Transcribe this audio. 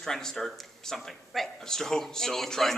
Trying to start something. Right. I'm so trying.